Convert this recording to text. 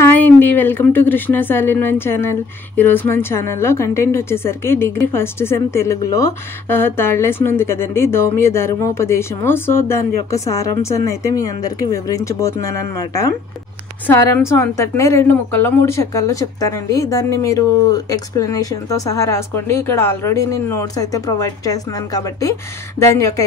Hi అండి, welcome to Krishna all in one channel. ఈరోజు మన ఛానల్లో కంటెంట్ వచ్చేసరికి degree first sem తెలుగులో థర్డ్ లెసన్ ఉంది కదండి, ధౌమ్య ధర్మోపదేశము. సో దాని యొక్క సారాంశాన్ని అయితే మీ అందరికీ వివరించబోతున్నాను అనమాట. సారాంశం అంతటినే రెండు ముక్కల్లో మూడు చెక్కల్లో చెప్తానండి. దాన్ని మీరు ఎక్స్ప్లెనేషన్తో సహా రాసుకోండి. ఇక్కడ ఆల్రెడీ నేను నోట్స్ అయితే ప్రొవైడ్ చేస్తున్నాను కాబట్టి దాని యొక్క